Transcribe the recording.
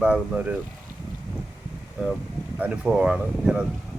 ഉണ്ടാകുന്നൊരു അനുഭവമാണ്. ഇങ്ങനെ.